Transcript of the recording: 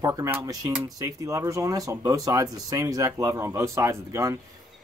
Parker Mountain Machine safety levers on this on both sides, the same exact lever on both sides of the gun.